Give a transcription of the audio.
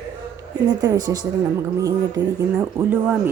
ഇന്നത്തെ വിശേഷത്തിൽ നമുക്ക് മീൻ കിട്ടിയിരിക്കുന്നത് ഉലുവ.